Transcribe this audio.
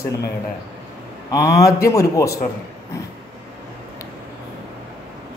സിനിമയുടെ ആദ്യം ഒരു പോസ്റ്റർ ഇറങ്ങി.